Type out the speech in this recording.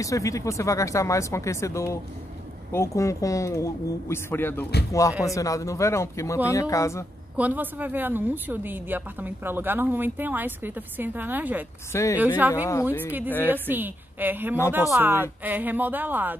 Isso evita que você vá gastar mais com aquecedor ou com o esfriador, com o ar-condicionado no verão, porque mantém a casa. Quando você vai ver anúncio de apartamento para alugar, normalmente tem lá escrita eficiência energética. Eu C, B, já vi muitos A, D, que diziam F. assim, remodelado, remodelado.